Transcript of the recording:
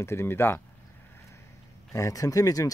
드립니다. 틈틈이 지금.